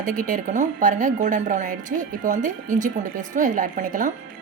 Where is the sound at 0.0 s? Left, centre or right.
Right.